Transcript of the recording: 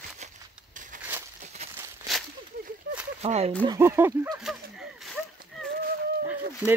Ay, no.